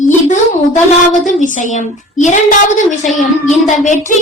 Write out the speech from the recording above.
இது முதலாவது விஷயம். இரண்டாவது விஷயம், இந்த வெற்றி.